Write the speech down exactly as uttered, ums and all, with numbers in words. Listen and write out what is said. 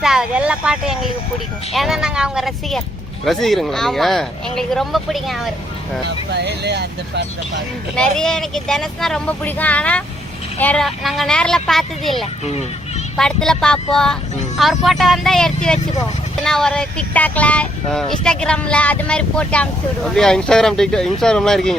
ஆகுது. எல்லா பாட்டும் எங்களுக்கு பிடிக்கும். ஏன்னா நாங்க அவங்க ரசிகர். ரசிகருங்களா நீங்க? எங்களுக்கு ரொம்ப பிடிக்கும் அவர். நிறைய எனக்கு தனுஷ்னா ரொம்ப பிடிக்கும். ஆனா வேற நாங்க நேர்ல பார்த்தது இல்ல. ம் படத்துல பார்ப்போம். அவர் போட்டோ வந்தா எடுத்து வச்சுக்குவோம். நான் ஒரு டிக்டாக்ல, ஆ. இன்ஸ்டாகிராம்ல அது மாதிரி போட்டு அனுப்பிச்சு விடுவோம். அப்படியா? இன்ஸ்டாகிராம், டிக்டாக், இன்ஸ்டாகிராம்லாம் இருக்கீங்களா?